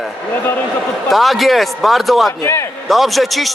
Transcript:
Tak jest, bardzo ładnie. Dobrze, ciśnij.